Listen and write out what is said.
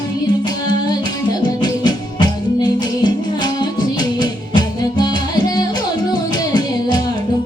மண்டபத்தில் அன்னை மீனாட்சி அலங்கார பொன்னுதலில் ஆடும்.